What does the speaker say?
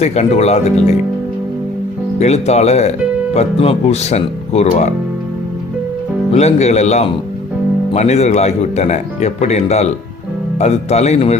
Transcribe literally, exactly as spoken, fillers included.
கண்டுகொள்ளாத நிலை. எழுத்தாளர் பத்மபூஷன் கூறுவார், விலங்குகள் எல்லாம் மனிதர்களாகிவிட்டன. எப்படி என்றால் அது தலை நிமிர்.